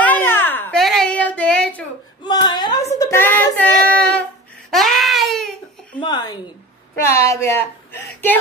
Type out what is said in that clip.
Peraí, eu deixo. Mãe, ela só tá pegando. Ai! Mãe. Flávia. Quem